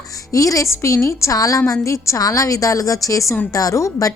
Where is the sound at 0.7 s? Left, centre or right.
Left.